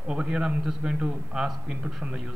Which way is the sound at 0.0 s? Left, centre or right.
Centre.